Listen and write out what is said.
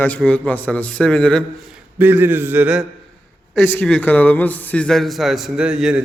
Açmayı unutmazsanız sevinirim. Bildiğiniz üzere eski bir kanalımız sizlerin sayesinde yeni.